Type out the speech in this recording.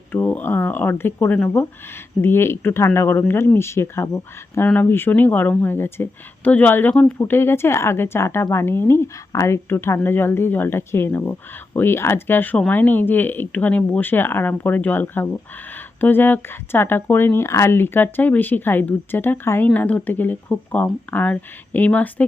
একটু অর্ধেক করে নেব, দিয়ে একটু ঠান্ডা গরম জল মিশিয়ে খাবো, কেননা ভীষণই গরম হয়ে গেছে। তো জল যখন ফুটে গেছে আগে চাটা বানিয়ে নিই, আর একটু ঠান্ডা জল দিয়ে জলটা খেয়ে নেবো। ওই আজকে আর সময় নেই যে একটুখানি বসে আরাম করে জল খাবো। তো যাক, চাটা করে নিই। আর লিকার চাই বেশি খাই, দুধ চাটা খাই না ধরতে গেলে খুব কম। আর এই মাস থেকে।